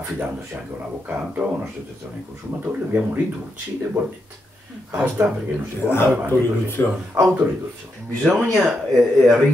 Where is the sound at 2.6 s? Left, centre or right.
Right.